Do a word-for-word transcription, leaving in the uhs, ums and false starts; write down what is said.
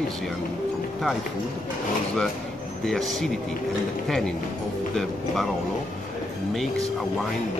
Asian, from Thai food, because uh, the acidity and the tannin of the Barolo makes a wine.